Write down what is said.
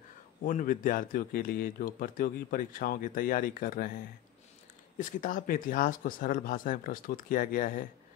उन विद्यार्थियों के लिए जो प्रतियोगी परीक्षाओं की तैयारी कर रहे हैं। इस किताब में इतिहास को सरल भाषा में प्रस्तुत किया गया है।